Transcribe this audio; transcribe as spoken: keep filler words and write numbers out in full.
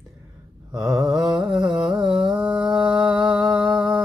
ആ.